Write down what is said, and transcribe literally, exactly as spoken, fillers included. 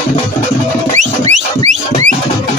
(no speech)